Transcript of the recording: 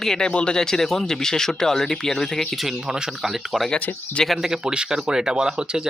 এটাই বলতে চাইছি, দেখুন যে বিশেষ সূত্রে অলরেডি পিআরবি থেকে কিছু ইনফরমেশন কালেক্ট করা গেছে, যেখান থেকে পরিষ্কার করে এটা বলা হচ্ছে যে